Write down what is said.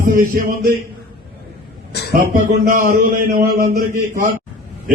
విషయం ఉంది. తప్పకుండా అర్హులైన వాళ్ళందరికీ.